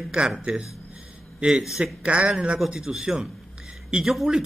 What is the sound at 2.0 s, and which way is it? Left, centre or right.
A man's voice, centre.